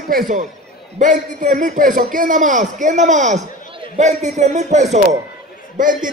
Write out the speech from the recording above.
Pesos. 23.000 pesos. ¿Quién da más? ¿Quién da más? 23.000 pesos.